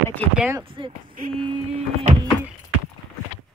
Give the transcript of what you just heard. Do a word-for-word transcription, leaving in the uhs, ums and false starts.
But you don't succeed.